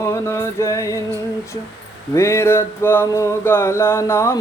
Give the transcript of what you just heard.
జయించు వీరత్వము గల.